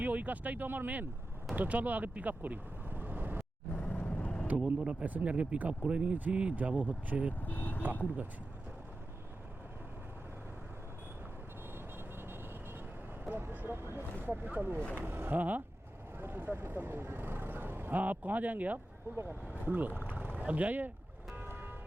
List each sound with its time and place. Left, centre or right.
0.0 s speech: right
3.8 s vehicle: left
4.5 s speech: centre
7.3 s speech: left
11.7 s vehicle: right
13.4 s a sound: right
14.9 s speech: right
21.4 s vehicle: right